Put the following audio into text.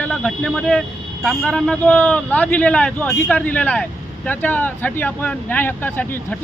घटनेमध्ये कामगारांना जो लॉ दिलेला आहे, जो अधिकार दिलेला आहे, त्याच्यासाठी आपण न्याय हक्कासाठी झटलं.